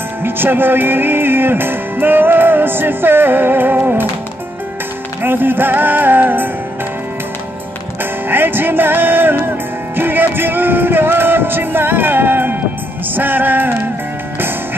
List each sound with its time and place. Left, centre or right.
0.2 s music: right
5.2 s music: right
8.0 s music: right